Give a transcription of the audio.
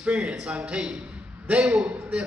Experience, I can tell you. They will.